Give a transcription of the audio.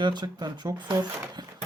Gerçekten çok zor.